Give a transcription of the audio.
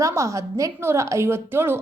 1857.